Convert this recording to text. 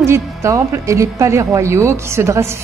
Temple et les palais royaux qui se dressent.